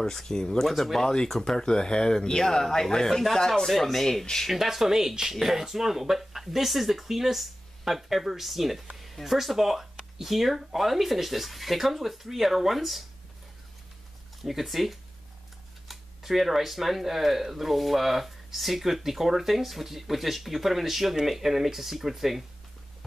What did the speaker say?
Scheme. Look at the body compared to the head and the limb. I think that's from age. That's from age. Yeah. It's normal. But this is the cleanest I've ever seen it. Yeah. First of all, here, oh, let me finish this. It comes with three other ones. You could see. Three other Iceman little secret decoder things, which is, you put them in the shield and it makes a secret thing.